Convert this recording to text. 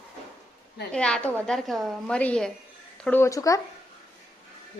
એ આ તો વધારે મરી હે, થોડું ઓછું કર.